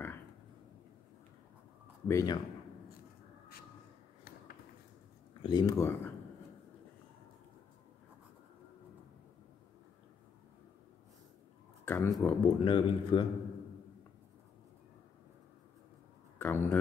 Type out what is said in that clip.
B nhỏ. Lim của căn của 4n bình phương cộng n.